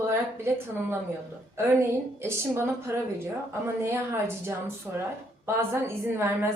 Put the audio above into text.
Olarak bile tanımlamıyordu. Örneğin eşim bana para veriyor ama neye harcayacağımı sorar, bazen izin vermez.